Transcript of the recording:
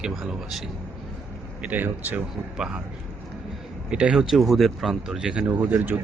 ভালোবাসি। এটাই হচ্ছে উহুদ পাহাড়, এটাই হচ্ছে উহুদের প্রান্তর, যেখানে উহুদের যুদ্ধ।